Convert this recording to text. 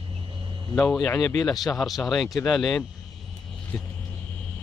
لو يعني يبي له شهر شهرين كذا لين.